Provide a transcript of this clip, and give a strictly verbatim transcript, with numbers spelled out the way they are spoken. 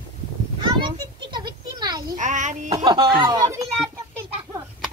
আমরা तित्ती का बित्ती माई। आरी। बिलार का पिलार।